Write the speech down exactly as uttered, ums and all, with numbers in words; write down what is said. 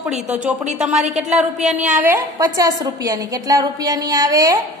તો ચોપડી તમારી કેટલા રૂપિયાની આવે? પચાસ રૂપિયાની. કેટલા રૂપિયાની આવે?